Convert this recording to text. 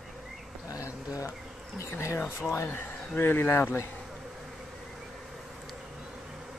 And you can hear them flying really loudly.